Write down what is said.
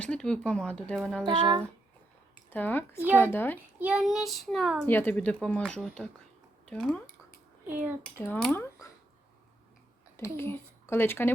Знайшли твою помаду, де вона лежала. Так, складай. Я не знала. Я тобі допоможу. Так. Так. Так. Такі. Колечка не.